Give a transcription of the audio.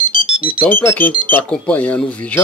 Então, para quem está acompanhando o vídeo